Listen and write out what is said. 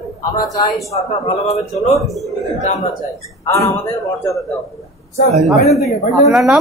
আমরা চাই সরকার ভালোভাবে চলুক, এটা আমরা চাই, আর আমাদের মর্যাদা দেওয়া। আপনার নাম?